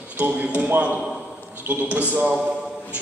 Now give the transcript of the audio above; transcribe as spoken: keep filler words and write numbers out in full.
Хто ввів в оману, хто дописав.